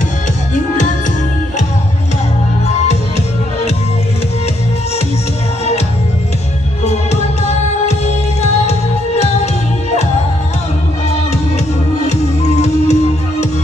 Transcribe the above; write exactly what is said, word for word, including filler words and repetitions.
饮甲醉茫茫，是啥人？予我等伊等到日头暗。